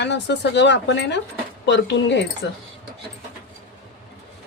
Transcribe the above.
असं सगळं आपण आहे ना परतून घ्यायचं.